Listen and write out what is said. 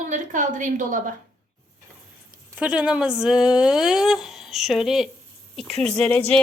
Bunları kaldırayım dolaba. Fırınımızı şöyle 200 derece.